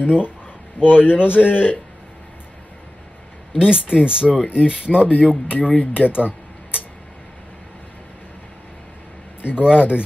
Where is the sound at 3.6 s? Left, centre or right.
Right.